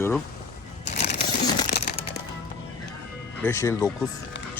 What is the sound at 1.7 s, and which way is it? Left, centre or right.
Music, left.